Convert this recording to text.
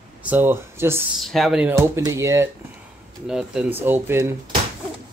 So just haven't even opened it yet. Nothing's open.